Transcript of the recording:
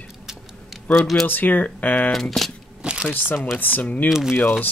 road wheels here and replace them with some new wheels.